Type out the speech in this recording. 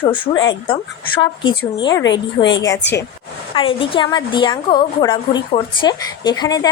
শ্বশুর একদম সব কিছু নিয়ে রেডি হয়ে গেছে। আর এদিকে আমার দিয়াঙ্কও ঘোরাঘুরি করছে। এখানে।